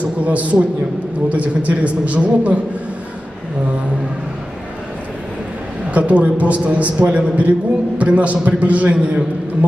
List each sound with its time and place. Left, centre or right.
0.0 s a man's voice: right
5.9 s a man's voice: right